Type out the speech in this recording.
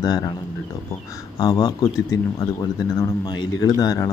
ധാരാളം ഉണ്ട് കേട്ടോ. അപ്പോൾ അവ കൊത്തി തിന്നും. അതുപോലെ തന്നെ നമ്മുടെ മയിലുകൾ ധാരാളം.